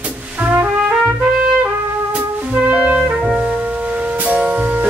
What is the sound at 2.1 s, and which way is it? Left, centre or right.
Music, right.